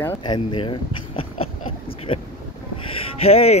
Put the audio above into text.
And there. It's great. Hey.